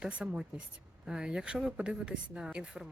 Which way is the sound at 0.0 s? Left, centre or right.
Centre.